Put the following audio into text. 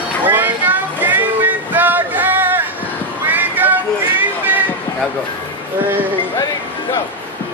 We gon' keep it thuggin'. We gon' keep it. Now go. Ready? Go.